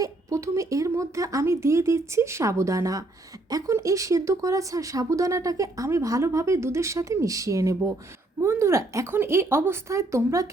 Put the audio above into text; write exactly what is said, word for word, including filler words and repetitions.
প্রথমে এর মধ্যে আমি দিয়ে দিচ্ছি সাবুদানা। এখন এই সেদ্ধ করা সাবুদানাটাকে আমি ভালোভাবে দুধের সাথে মিশিয়ে নেব। বন্ধুরা, এখন এই অবস্থায় তোমরা।